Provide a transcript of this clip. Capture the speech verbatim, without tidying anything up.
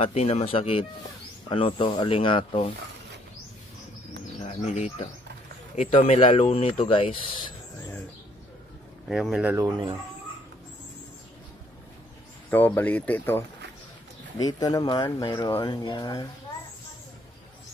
Ati na masakit. Ano to? Alingato. Dami dito. Ito melaluni to guys. Ayan. Ayan melaluni oh. Ito, baliti to. Dito naman, mayroon yan.